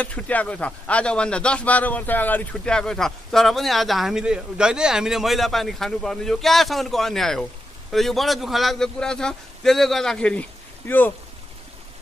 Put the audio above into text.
छुट्याएको छ, आजभन्दा 10-12 वर्ष अगाडि छुट्याएको छ। तर पनि आज हामीले जहिले हामीले मैला पानी खानुपर्ने यो कहाँसम्मको अन्याय हो र यो बडो दुःख लाग्दो कुरा छ। त्यसले गर्दाखेरि यो।